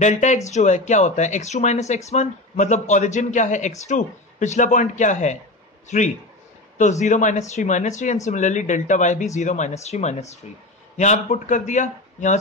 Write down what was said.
Delta x जो है क्या होता है, x2 minus x1, मतलब ओरिजिन क्या है x2, पिछला पॉइंट क्या है 3, तो 0 minus 3 minus 3 and similarly delta y भी 0 माइनस 3 माइनस 3। यहाँ पे पुट कर दिया, यहाँ।